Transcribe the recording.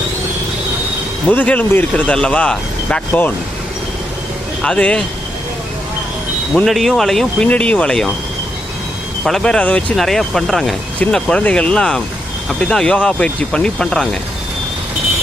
முதுகெலும்பு இருக்கிறது அல்லவா, பேக்போன், அது முன்னாடியும் வளையும் பின்னாடியும் வளையும். பல பேர் அதை வச்சு நிறையா பண்ணுறாங்க. சின்ன குழந்தைகள்லாம் அப்படி தான் யோகா பயிற்சி பண்ணி பண்ணுறாங்க.